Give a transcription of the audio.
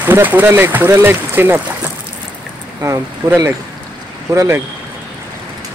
पूरा पूरा लेग, पूरा leg chin up. हाँ, पूरा लेग, पूरा लेग।